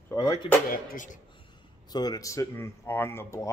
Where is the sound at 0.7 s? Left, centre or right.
Left.